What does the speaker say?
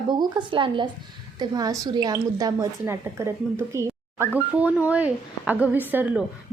बघू कसला आणलास. तेव्हा सूर्या मुद्दामच नाटक करत म्हणतो की अगं फोन होय, अगं विसरलो.